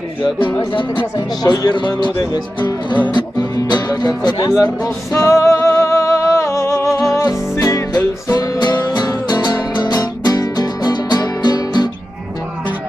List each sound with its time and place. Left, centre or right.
0.6 s speech: left
1.1 s speech: left
3.2 s music: left
5.1 s music: left